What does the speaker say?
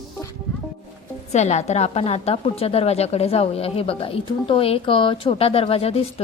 चला तर आपण आता पुढच्या दरवाजाकडे जाऊया. हे बघा, इथून तो एक छोटा दरवाजा दिसतोय.